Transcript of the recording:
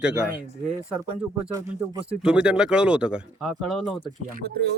का? नाही, हे सरपंच उपसरपंच उपस्थित नव्हते. तुम्ही त्यांना कळवलं होतं का? हा, कळवलं होतं की आम्ही.